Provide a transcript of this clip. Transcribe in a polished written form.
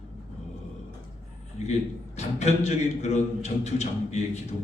이게 단편적인 그런 전투 장비의 기동.